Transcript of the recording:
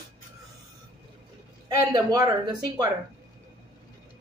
And the water, the sink water.